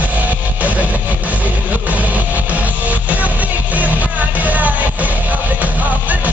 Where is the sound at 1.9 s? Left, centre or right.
Centre.